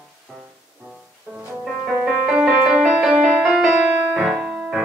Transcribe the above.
(no speech)